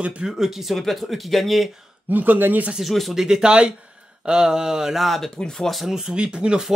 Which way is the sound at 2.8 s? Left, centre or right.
Centre.